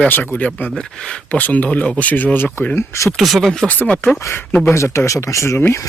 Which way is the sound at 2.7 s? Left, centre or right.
Left.